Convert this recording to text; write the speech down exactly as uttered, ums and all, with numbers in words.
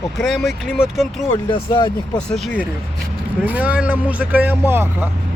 Окремий клімат-контроль для задніх пасажирів. Преміальна музика Yamaha.